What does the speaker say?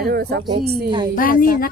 โทรศัพท์64 บ้านนี้นะ